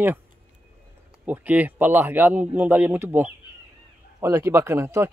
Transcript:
Porque para largar não daria muito bom. Olha que bacana. Então aqui.